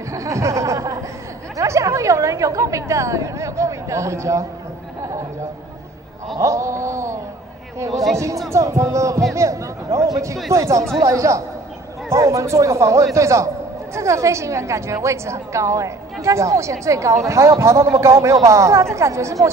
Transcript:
然后现在会有人有共鸣的，有人有共鸣的。我要回家，我要回家。好，小心帐篷的棚面，然后我们请队长出来一下，帮我们做一个访问。队长，这个飞行员感觉位置很高哎，应该是目前最高的。他要爬到那么高没有吧？对啊，这感觉是目。